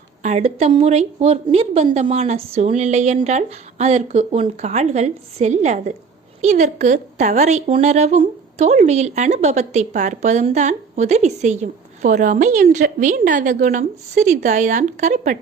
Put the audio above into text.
அடுத்த முறை ஓர் நிர்பந்தமான சூழ்நிலை என்றால் அதற்கு உன் கால்கள் செல்லாது. இதற்கு தவறை உணரவும் தோல்வியில் அனுபவத்தை பார்ப்பதும் தான் உதவி செய்யும். பொறாமை என்ற வேண்டாத குணம் சிறிதாய்தான் கரைப்பட்டு.